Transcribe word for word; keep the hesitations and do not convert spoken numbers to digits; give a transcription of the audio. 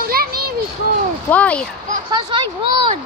Let me record. Why? Because I won.